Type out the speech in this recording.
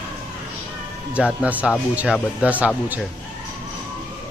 જાતના સાબુ છે, આ બધા સાબુ છે.